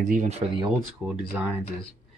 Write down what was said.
Even for the old school designs is